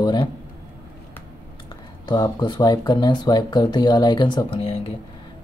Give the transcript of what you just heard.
हो रहे हैं, तो आपको स्वाइप करना है। स्वाइप करते ही all icons open हो जाएंगे।